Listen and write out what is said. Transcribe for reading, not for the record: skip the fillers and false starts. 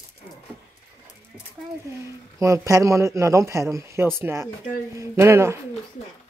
Want to pat him on it? No, don't pat him. He'll snap. No, no, no.